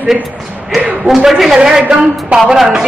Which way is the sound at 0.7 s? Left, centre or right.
Centre.